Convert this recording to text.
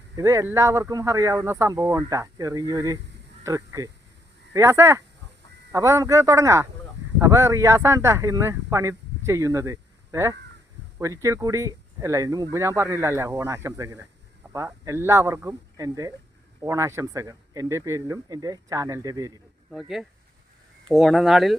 ഇത് എല്ലാവർക്കും അറിയാവുന്ന സംഭവമാണ് കേട്ടോ, ചെറിയൊരു ട്രിക്ക്. റിയാസേ, അപ്പോൾ നമുക്ക് തുടങ്ങാം. അപ്പോൾ റിയാസാണ് ട്ടാ ഇന്ന് പണി ചെയ്യുന്നത്. ഒരിക്കൽ കൂടി അല്ല, ഇതിന് മുമ്പ് ഞാൻ പറഞ്ഞില്ലല്ലേ ഓണാശംസകൾ. അപ്പോൾ എല്ലാവർക്കും എന്റെ ഓണാശംസകൾ, എന്റെ പേരിലും എന്റെ ചാനലിന്റെ പേരിലും. നോക്കിയേ, ഓണനാളിൽ.